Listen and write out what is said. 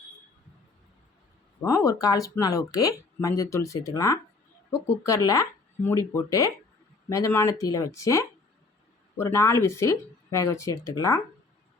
இப்போ ஒரு 1/4 ஸ்பூன் அளவுக்கு மஞ்சள்தூள் சேர்த்துக்கலாம். இப்போ குக்கரில் மூடி போட்டு மிதமான தீயில வச்சு ஒரு 4 விசில் வேக வச்சு எடுத்துக்கலாம்.